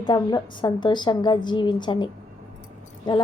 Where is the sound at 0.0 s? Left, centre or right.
Centre.